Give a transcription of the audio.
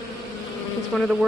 It's one of the